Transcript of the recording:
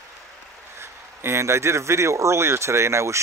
And I did a video earlier today and I was